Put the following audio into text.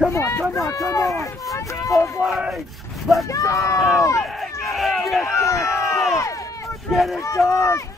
Come on, come on, come on! Full blade! Let's go! Get that shit! Get it done!